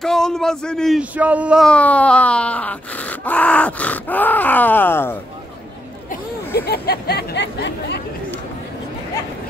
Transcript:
Olmasın inşallah. Ah, ah.